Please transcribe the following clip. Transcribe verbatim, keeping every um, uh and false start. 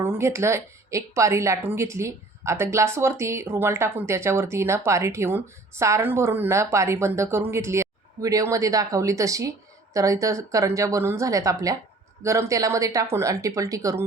मळून घेतलं, एक पारी लाटून घेतली. आता ग्लासवरती रुमाल टाकून त्याच्यावरती ना पारी ठेवून सारण भरून ना पारी बंद करून घेतली, व्हिडिओमध्ये दाखवली तशी. तर इथं करंज्या बनवून झाल्यात आपल्या. गरम तेलामध्ये टाकून अलटीपलटी करून.